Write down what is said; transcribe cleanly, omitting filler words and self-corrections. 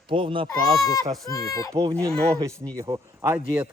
Повна пазуха снігу, повні ноги снігу, а дід.